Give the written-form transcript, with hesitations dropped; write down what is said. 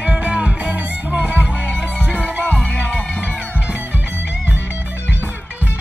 Tear it out, Dennis. Come on that way. Let's cheer them on, y'all.